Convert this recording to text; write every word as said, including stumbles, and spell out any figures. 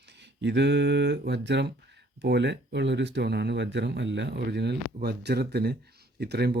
ഇത് വജ്രം പോലെ ഉള്ളൊരു സ്റ്റോണാണ്, വജ്രം അല്ല. ഒറിജിനൽ വജ്രത്തിന് ഇത്രയും.